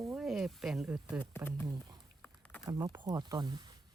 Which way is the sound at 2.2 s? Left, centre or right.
Centre.